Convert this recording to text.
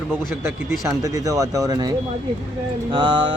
बघू शकता किती शांततेचं वातावरण आहे.